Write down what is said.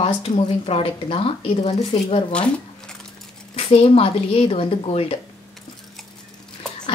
Fast moving product தான். இது வந்து silver one, same அதுலேயே இது வந்து கோல்டு.